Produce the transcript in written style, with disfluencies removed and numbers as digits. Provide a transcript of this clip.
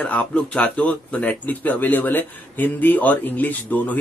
आप लोग चाहते हो तो नेटफ्लिक्स पे अवेलेबल है, हिंदी और इंग्लिश दोनों ही।